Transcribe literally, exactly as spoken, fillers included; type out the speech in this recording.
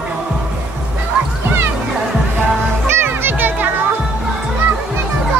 就是这个高，就是这个高。